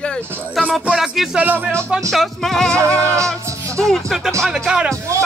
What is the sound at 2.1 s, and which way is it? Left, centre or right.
Music, centre.